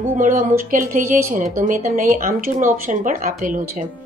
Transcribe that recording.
મળવા મુશ્કેલ થઈ જાય છે ને, તો મેં તમને અહીં આમચૂરનો ઓપ્શન પણ આપેલો છે.